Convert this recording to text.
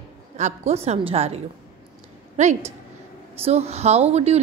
आपको समझा रही हूँ, right? So how would you